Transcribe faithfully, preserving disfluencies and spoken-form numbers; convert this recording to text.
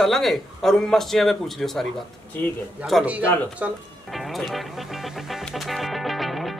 चलेंगे और उन मास्टर पे पूछ लियो सारी बात। ठीक है। चलो। चलो। चलो। चलो।